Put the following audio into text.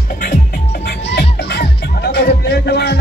అన్న కొంచెం ప్లేస్.